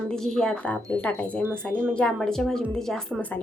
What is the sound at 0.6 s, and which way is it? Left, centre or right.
A woman's voice, left.